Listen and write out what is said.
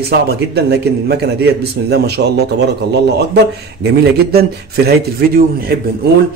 صعبة جدا، لكن المكنه ديت بسم الله ما شاء الله تبارك الله الله أكبر جميلة جدا. في نهاية الفيديو نحب نقول.